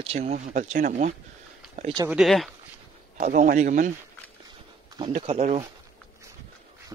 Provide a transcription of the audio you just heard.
Galcheng namo. Ichakode ha·ga ong·ani gimin man·dik kal·aro.